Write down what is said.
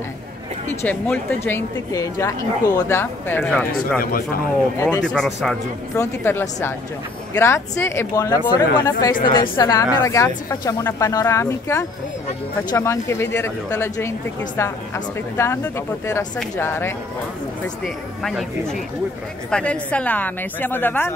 Qui c'è molta gente che è già in coda per... Esatto, sono pronti per l'assaggio. Pronti per l'assaggio. Grazie e buon lavoro e buona festa del salame. Ragazzi, facciamo una panoramica, facciamo anche vedere tutta la gente che sta aspettando di poter assaggiare questi magnifici del salame. Siamo davanti.